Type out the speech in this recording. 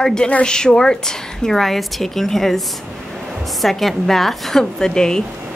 Our dinner's short. Uriah's taking his second bath of the day.